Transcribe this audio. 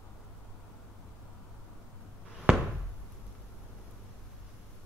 (no speech)